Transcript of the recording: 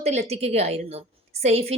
എത്തിക്കുകയായിരുന്നു. സെയ്ഫിന്റെ.